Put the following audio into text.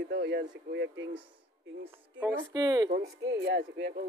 Dito, yan si Kuya Kingski. Kongski. Kongski, yan si Kuya.